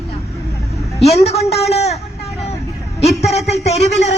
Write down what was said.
എന്തുകൊണ്ടാണ് ഇത്തരത്തിൽ തെരുവിലിറങ്ങി?